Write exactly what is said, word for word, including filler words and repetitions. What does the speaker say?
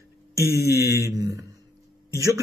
Y, y yo creo